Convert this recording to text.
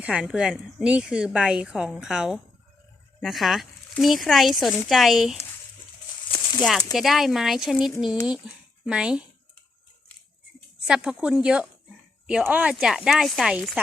ค่ะเพื่อนนี่คือใบของเขา นะคะ มีใครสนใจ อยากจะได้ไม้ชนิดนี้ไหม สรรพคุณเยอะ เดี๋ยวอ้อจะได้ใส่